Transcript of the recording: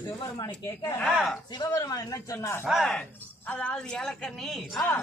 சிவபெருமானை கேட்க சிவபெருமான் என்ன சொன்னார்? அதாவது ஏலக்கண்ணி.